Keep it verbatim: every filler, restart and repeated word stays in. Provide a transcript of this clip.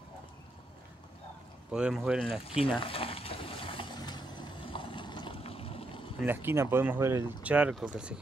Podemos ver en la esquina, en la esquina podemos ver el charco que se